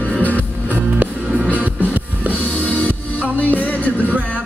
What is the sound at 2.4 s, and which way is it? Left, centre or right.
Music, left.